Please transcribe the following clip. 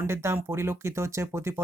দাম পরিলক্ষিত হচ্ছে প্রতি।